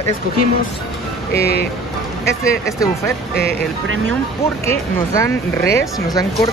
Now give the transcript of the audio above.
Escogimos este buffet, el premium, porque nos dan res, nos dan corte.